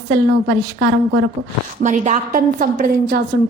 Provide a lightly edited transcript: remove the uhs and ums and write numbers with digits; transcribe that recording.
సమస్యలను పరిష్కారం కొరకు మరి డాక్టర్ని సంప్రదించాల్సి.